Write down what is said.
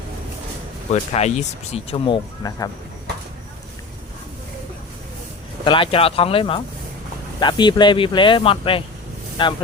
เปิดขาย 24 ชั่วโมงนะครับ ตลาดเจาะทองเลยมั้งដាក់ពីផ្លេពីផ្លេមកទេតាម។